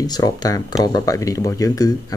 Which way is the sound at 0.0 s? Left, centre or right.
Centre.